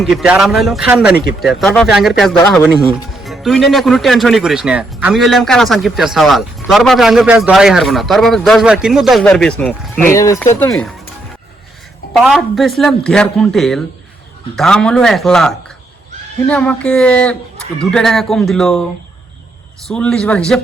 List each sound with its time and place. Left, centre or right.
0.0 s speech: centre
1.1 s speech: left
1.4 s speech: centre
12.1 s speech: centre
19.9 s speech: centre